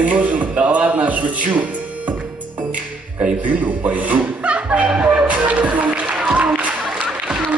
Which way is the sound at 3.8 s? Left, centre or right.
Right.